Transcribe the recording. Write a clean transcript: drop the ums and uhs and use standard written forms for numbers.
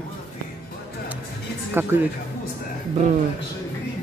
Как ее?